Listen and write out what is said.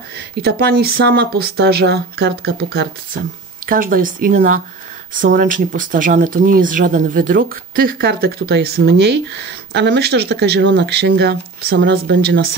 I ta pani sama postarza kartka po kartce. Każda jest inna, są ręcznie postarzane, to nie jest żaden wydruk. Tych kartek tutaj jest mniej, ale myślę, że taka zielona księga w sam raz będzie na